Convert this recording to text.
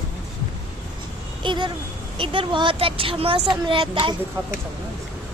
इधर बहुत अच्छा मौसम रहता है। दिखाता चलना।